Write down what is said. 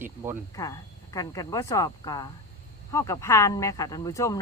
ติดบน ค่ะกันบ่สอบก็ เฮาก็ผ่านแหมค่ะท่านผู้ชม